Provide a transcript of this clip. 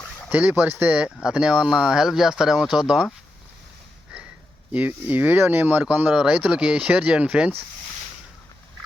తెలియపరిస్తే అతను ఏమన్నా హెల్ప్ చేస్తాడేమో చూద్దాం. ఈ వీడియోని మరి కొందరు రైతులకి షేర్ చేయండి ఫ్రెండ్స్.